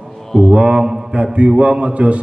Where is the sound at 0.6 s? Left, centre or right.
Right.